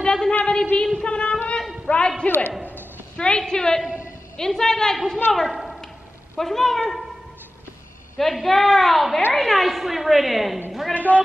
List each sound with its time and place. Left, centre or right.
0.0 s a woman's voice: centre
2.2 s a man's voice: left
3.2 s a woman's voice: centre
8.2 s a woman's voice: centre
10.9 s a woman's voice: left